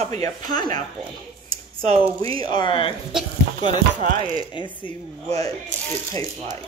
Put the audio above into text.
Top of your pineapple. So we are going to try it and see what it tastes like.